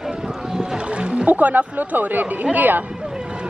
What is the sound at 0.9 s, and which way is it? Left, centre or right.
Speech, right.